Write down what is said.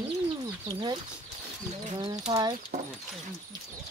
เฮ็ด ใช่